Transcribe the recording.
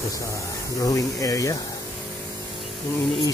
Sa growing area. Kung iniisip